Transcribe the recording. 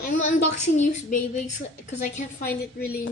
I'm unboxing used Beyblades because I can't find it really.